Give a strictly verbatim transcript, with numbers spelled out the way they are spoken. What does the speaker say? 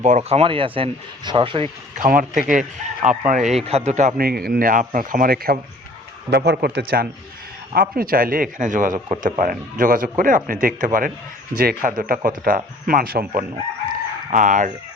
বড় খামারই আছেন, সরাসরি খামার থেকে আপনার এই খাদ্যটা আপনি আপনার খামারে ব্যবহার করতে চান, আপনি চাইলে এখানে যোগাযোগ করতে পারেন। যোগাযোগ করে আপনি দেখতে পারেন যে খাদ্যটা কতটা মানসম্পন্ন। আর।